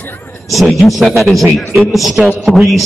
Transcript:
So you said that is a Insta3.